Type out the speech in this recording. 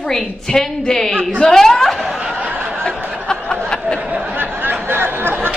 Every 10 days.